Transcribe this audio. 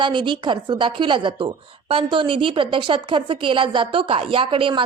निधी खर्च दाखविला जातो, पण तो निधी प्रत्यक्षात खर्च केला जातो का याकडे.